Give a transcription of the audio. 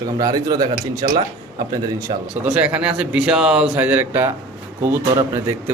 আমরা আরেক জোড়া দেখাচ্ছি ইনশাল্লাহ আপনাদের ইনশাল্লাহ। তো দর্শক, এখানে আছে বিশাল সাইজের একটা কবুতর, আপনি দেখতে।